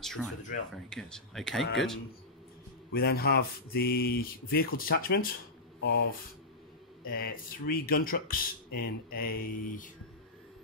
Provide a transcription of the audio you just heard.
That's right. For the drill. Very good. Okay, good. We then have the vehicle detachment of 3 gun trucks in a